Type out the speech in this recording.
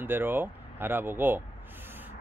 대로 알아보고.